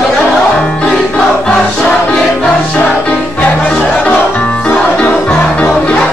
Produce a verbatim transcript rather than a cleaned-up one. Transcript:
Tylko w Warszawie, Warszawie, jak Warszawa to, taką jak.